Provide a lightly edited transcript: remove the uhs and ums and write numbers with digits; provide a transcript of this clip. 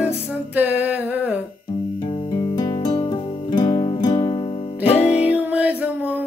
Essa terra tenho mais amor.